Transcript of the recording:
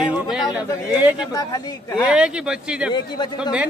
एक ही बच्ची जब एक ही बच्ची। तो मैं।